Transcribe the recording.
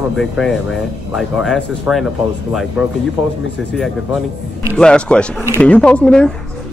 I'm a big fan, man. Like, or ask his friend to post. Like, bro, can you post me since he acted funny? Last question. Can you post me there?